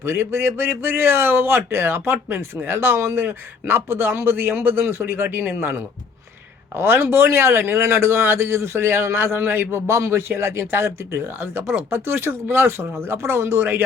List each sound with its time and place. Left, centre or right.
0.0 s speech: right
6.7 s a man's voice: right